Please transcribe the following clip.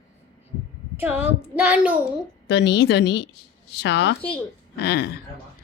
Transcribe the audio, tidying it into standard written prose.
ชอนอหนู ตัวนี้ตัวนี้ชอ ชิง อ่า